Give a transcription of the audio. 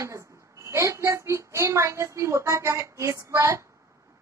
B, A plus B, A minus B होता क्या है? A square.